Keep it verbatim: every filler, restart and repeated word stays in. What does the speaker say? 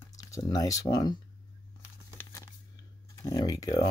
It's a nice one. There we go.